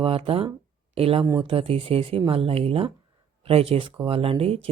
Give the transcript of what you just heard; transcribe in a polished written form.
తర్వాత ఇలా మూత తీసేసి మళ్ళీ ఇలా ఫ్రై చేసుకోవాలండి.